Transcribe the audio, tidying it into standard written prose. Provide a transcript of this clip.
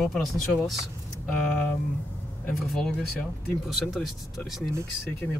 Als het niet zo was. En vervolgens, ja, 10%, dat is niet niks. Zeker niet.